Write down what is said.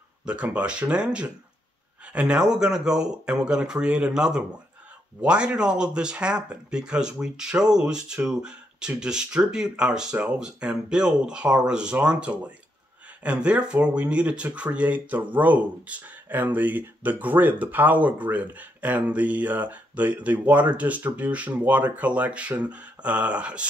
The combustion engine. And now we're going to go and we're going to create another one. Why did all of this happen? Because we chose to distribute ourselves and build horizontally. And therefore, we needed to create the roads and the grid, the power grid, and the water distribution, water collection,